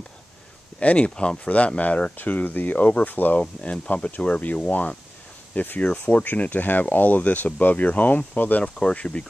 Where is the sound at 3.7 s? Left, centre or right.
Left.